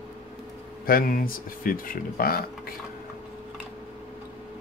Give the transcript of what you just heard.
Pins feed through the back.